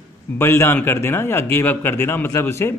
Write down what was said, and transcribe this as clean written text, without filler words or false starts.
बलिदान कर देना या गिव अप कर देना, मतलब उसे।